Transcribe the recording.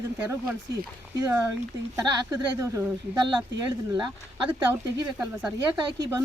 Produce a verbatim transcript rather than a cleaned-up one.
ಇದನ್ನು ತೆರವುಗೊಳಿಸಿ, ಇದು ಇದು ಈ ಥರ ಹಾಕಿದ್ರೆ ಇದು ಇದಲ್ಲ ಅಂತ ಹೇಳಿದ್ನಲ್ಲ, ಅದಕ್ಕೆ ಅವ್ರು ತೆಗಿಬೇಕಲ್ವ ಸರ್? ಏಕಾಏಕಿ ಬಂದು.